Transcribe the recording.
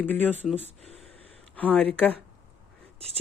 Biliyorsunuz. Harika.